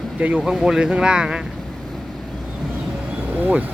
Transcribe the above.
จะอยู่ข้างบนหรือข้างล่างฮะ โอ้ย